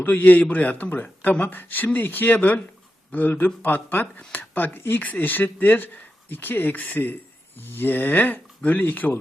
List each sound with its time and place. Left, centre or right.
0.0 s speech: left